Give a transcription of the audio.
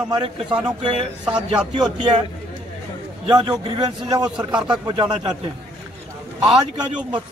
हमारे किसानों के साथ जाती होती है या जो ग्रीवेंसेज है वो सरकार तक पहुंचाना चाहते हैं। आज का जो